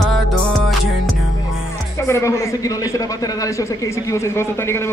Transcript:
De inimigo. Agora vai rolar isso aqui no leste da batalha da leste, eu sei que é isso que vocês gostam, tá ligado?